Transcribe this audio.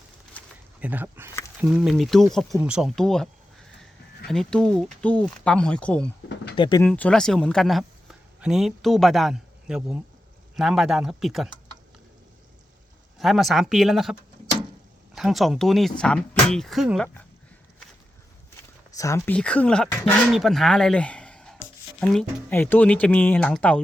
เดี๋ยวนะครับ มันมีตู้ควบคุมสองตู้ครับ อันนี้ตู้ปั๊มหอยโข่งแต่เป็นโซลาร์เซลล์เหมือนกันนะครับ อันนี้ตู้บาดาล เดี๋ยวผมน้ำบาดาลครับปิดก่อน ใช้มา3 ปีแล้วนะครับ ทั้งสองตู้นี่3 ปีครึ่งแล้ว3 ปีครึ่งแล้วครับ ยังไม่มีปัญหาอะไรเลย มันมีไอ้ตู้นี้จะมีหลังเต่า